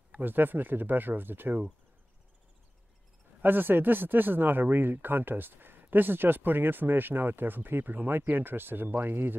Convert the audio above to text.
was definitely the better of the two. As I say, this is not a real contest. This is just putting information out there for people who might be interested in buying either.